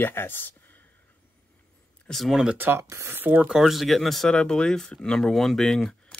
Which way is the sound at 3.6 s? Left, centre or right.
Centre.